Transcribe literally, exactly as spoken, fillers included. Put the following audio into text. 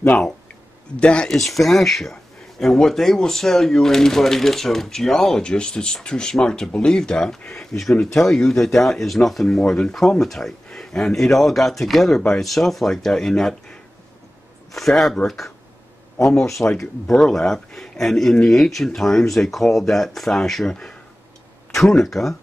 Now, that is fascia. And what they will tell you, anybody that's a geologist that's too smart to believe that, is gonna tell you that that is nothing more than chromitite. And it all got together by itself like that in that fabric, almost like burlap. And in the ancient times, they called that fascia tunica.